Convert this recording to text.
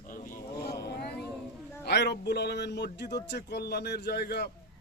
আয় রব্বুল আলামিন, মসজিদ হচ্ছে কল্যাণের জায়গা।